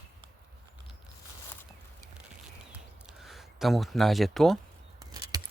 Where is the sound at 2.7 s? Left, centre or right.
Centre.